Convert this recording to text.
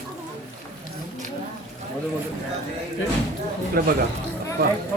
इकडे बघा.